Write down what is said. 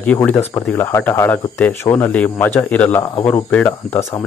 ಉಳಿದ ಸ್ಪರ್ಧಿಗಳ ಆಟ ಹಾಳಾಗುತ್ತೆ, ಶೋನಲ್ಲಿ ಮಜಾ ಇರಲ್ಲ, ಅವರು ಬೇಡ ಅಂತ.